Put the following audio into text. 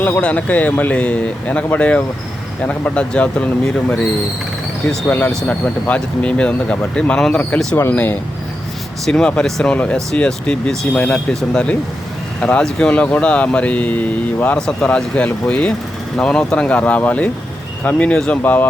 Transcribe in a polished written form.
కూడా వెనక్కి మళ్ళీ వెనకబడ్డ జాతులను మీరు మరి తీసుకువెళ్ళాల్సినటువంటి బాధ్యత మీ మీద ఉంది. కాబట్టి మనమందరం కలిసి వాళ్ళని సినిమా పరిశ్రమలో SC, ST, BC, minorities ఉండాలి. రాజకీయంలో కూడా మరి ఈ వారసత్వ రాజకీయాలు పోయి నవనూతనంగా రావాలి. కమ్యూనిజం భావాలు.